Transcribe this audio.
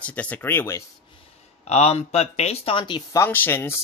to disagree with. But based on the functions